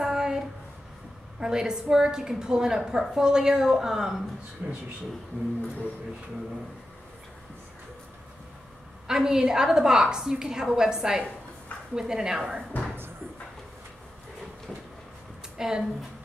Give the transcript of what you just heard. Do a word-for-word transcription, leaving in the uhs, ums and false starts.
Our latest work, you can pull in a portfolio. Um, These guys are so clean with what they showed up. I mean, out of the box, you could have a website within an hour. And